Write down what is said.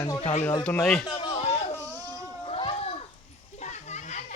కాలు కాలుతున్నాయి.